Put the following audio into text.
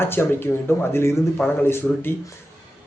ஆட்சி அமைக்க வேண்டும். அதிலிருந்து பணங்களை சுருட்டி.